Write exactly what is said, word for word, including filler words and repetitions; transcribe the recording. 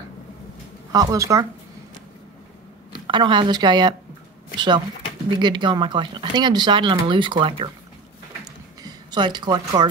Hot Wheels car. I don't have this guy yet, so it'd be good to go in my collection. I think I've decided I'm a loose collector. So I like to collect cars.